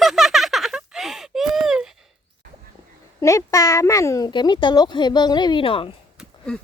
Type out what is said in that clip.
ในป่ามันก็มีตลกให้เบิ่งเลยพี่น้อง